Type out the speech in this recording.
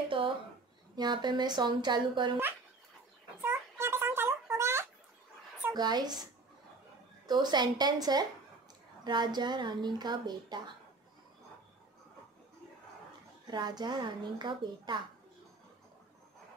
तो यहाँ पे मैं सॉन्ग चालू करूँगा गाइस। तो सेंटेंस है राजा रानी का बेटा, राजा रानी का बेटा।